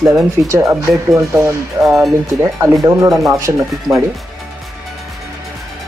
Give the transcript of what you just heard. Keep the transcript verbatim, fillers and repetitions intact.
Eleven feature update ಅಂತ ಒಂದು link ಇದೆ. ಅಲ್ಲಿ ಡೌನ್ಲೋಡ್ ಅನ್ನೋ ಆಪ್ಷನ್ನ ಕ್ಲಿಕ್ ಮಾಡಿ.